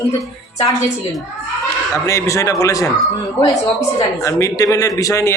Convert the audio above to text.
উনি তো চার্জে ছিলেন। আপনি এই বিষয়টা বলেছেন? হুম, বলেছি, অফিসে জানিয়েছি। আর মিড ডে মিলের বিষয় নিয়ে।